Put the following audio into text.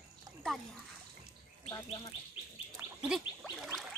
Gari. Gari ama. Di.